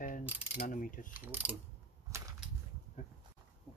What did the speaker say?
10 nanometers. Cool.